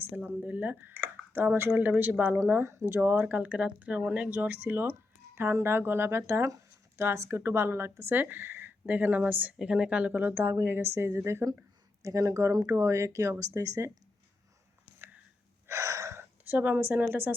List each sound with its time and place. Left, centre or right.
0.0 s speech: right
2.5 s speech: right
3.2 s a woman's voice: right
8.1 s a woman's voice: right; by 10.1 s centre
10.1 s speech: right
12.0 s speech: right
14.9 s a sound: right
15.6 s gasp: right
16.4 s a woman's voice: right